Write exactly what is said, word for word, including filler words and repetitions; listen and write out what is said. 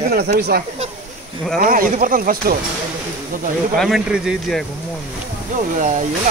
సర్వీసా? ఇది పడుతుంది first. Commentary చేయి గుమ్మ. ಎಲ್ಲ.